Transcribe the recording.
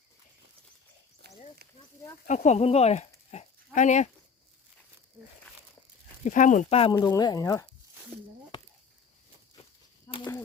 เอาขวมพุ่นบ่นะ อันเนี้ย ที่ผ้าหมุนป้าหมุนดงเลยอันเนาะ